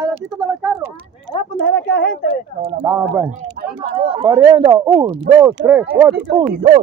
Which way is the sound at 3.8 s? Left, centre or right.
Right.